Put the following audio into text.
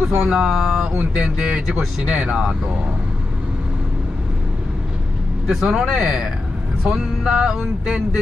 そんな運転で事故しねえなと。で、そのね、そんな運転で